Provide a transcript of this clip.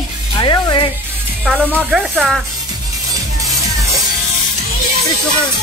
Ayaw eh. Talo mga girls ah. Please, look.